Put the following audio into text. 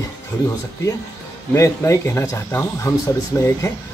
Theory हो सकती है। मैं इतना ही कहना चाहता हूँ, हम सब इसमें एक हैं।